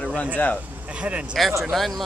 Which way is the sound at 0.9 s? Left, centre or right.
Centre.